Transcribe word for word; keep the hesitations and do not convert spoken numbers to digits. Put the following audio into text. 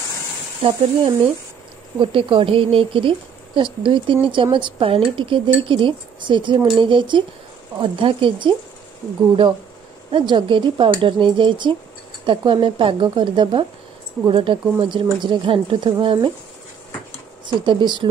ତାପରେ ଆମେ ଗୋଟେ କଢ଼େଇ ନେଇକିରି ଜଷ୍ଟ ଦୁଇ ତିନି ଚାମଚ ପାଣି ଟିକେ ଦେଇକିରି ସେଇଥିରେ ମୁଁ ନେଇଯାଇଛି ଅଧା କେଜି ଗୁଡ଼ ଜଗେରୀ ପାଉଡ଼ର ନେଇଯାଇଛି। ତାକୁ ଆମେ ପାଗ କରିଦେବା। ଗୁଡ଼ଟାକୁ ମଝିରେ ମଝିରେ ଘାଣ୍ଟୁଥିବା ଆମେ, ସେଇଟା ବି ସ୍ଲୋ।